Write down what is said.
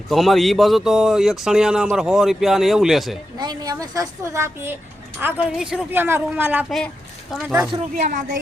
તો અમારે એ બાજુ તો એક સણિયાના અમારે 100 રૂપિયા ને એવું લેશે. નહીં નહીં, અમે સસ્તું જ આપીએ. આગળ 20 રૂપિયામાં રૂમાલ આપે તો અમે 10 રૂપિયામાં દઈએ.